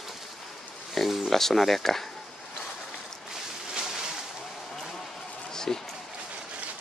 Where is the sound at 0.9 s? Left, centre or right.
Centre.